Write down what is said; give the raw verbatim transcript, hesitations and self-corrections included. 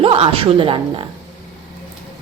আসল রান্না।